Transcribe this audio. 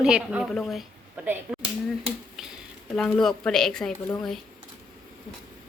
เห็ดมันนี่ปะลุงเอ้ย ปลาแดก กำลังลวกปลาแดกใส่ปะลุงเอ้ย